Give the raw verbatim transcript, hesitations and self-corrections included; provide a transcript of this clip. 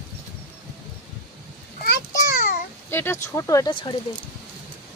এটা ছোট, এটা ছাড়ে দে।